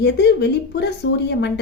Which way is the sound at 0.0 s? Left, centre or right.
Left.